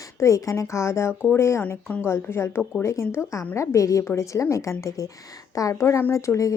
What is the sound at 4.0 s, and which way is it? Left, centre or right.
A woman's voice, left.